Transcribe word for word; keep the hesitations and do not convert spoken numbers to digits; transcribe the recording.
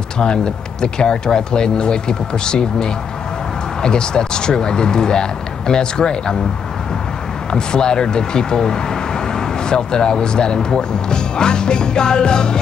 Time, the, the character I played and the way people perceived me. I guess that's true. I did do that. I mean, that's great. I'm, I'm flattered that people felt that I was that important. I think I love.